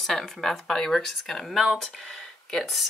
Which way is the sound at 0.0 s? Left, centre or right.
Centre.